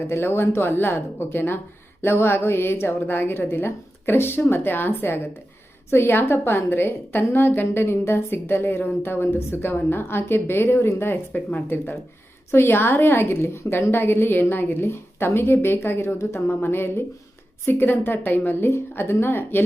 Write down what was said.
Love ಅಂತೂ ಅಲ್ಲ ಅದು, ಓಕೆನಾ? ಲವ್ ಆಗೋ ಏಜ್ ಅವ್ರದ್ದಾಗಿರೋದಿಲ್ಲ, ಕ್ರಶ್ ಮತ್ತು ಆಸೆ ಆಗುತ್ತೆ. ಸೊ ಯಾಕಪ್ಪ ಅಂದರೆ ತನ್ನ ಗಂಡನಿಂದ ಸಿಗ್ದಲೇ ಇರುವಂಥ ಒಂದು ಸುಖವನ್ನು ಆಕೆ ಬೇರೆಯವರಿಂದ ಎಕ್ಸ್ಪೆಕ್ಟ್ ಮಾಡ್ತಿರ್ತಾಳೆ. ಸೊ ಯಾರೇ ಆಗಿರಲಿ, ಗಂಡಾಗಿರಲಿ ಹೆಣ್ಣಾಗಿರಲಿ, ತಮಗೆ ಬೇಕಾಗಿರೋದು ತಮ್ಮ ಮನೆಯಲ್ಲಿ ಸಿಕ್ಕಿದಂಥ ಟೈಮಲ್ಲಿ ಅದನ್ನು.